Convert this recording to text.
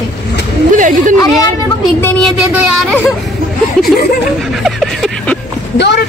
अरे यार मेरे को भीख देनी है, दे दो यार। 2।